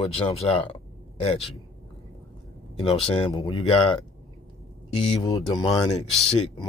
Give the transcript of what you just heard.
What jumps out at you. You know what I'm saying? But when you got evil, demonic, sick